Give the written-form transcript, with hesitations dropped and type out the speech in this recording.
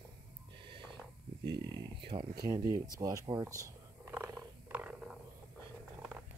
The cotton candy with splash parts.